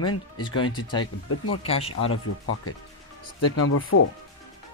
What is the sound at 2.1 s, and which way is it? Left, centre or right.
Speech, left.